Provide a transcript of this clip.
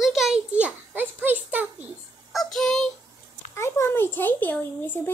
Good idea. Let's play Stuffies. Okay. I brought my teddy bear with.